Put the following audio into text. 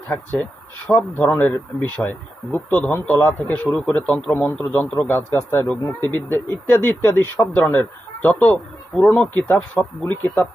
থাকছে সব ধরনের বিষয়, গুপ্তধন তোলা থেকে শুরু করে তন্ত্র মন্ত্র যন্ত্র গাছগাছায় রোগমুক্তিবিদ্যা ইত্যাদি ইত্যাদি সব ধরনের যত পুরনো কিতাব সবগুলি কিতাব।